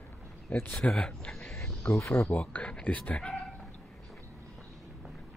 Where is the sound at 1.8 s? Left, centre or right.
Left.